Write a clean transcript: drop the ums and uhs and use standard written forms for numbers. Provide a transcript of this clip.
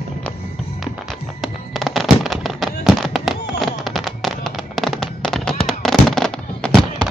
That is cool. Wow.